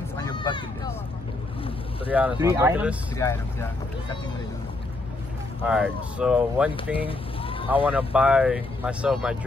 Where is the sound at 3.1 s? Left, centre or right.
Centre.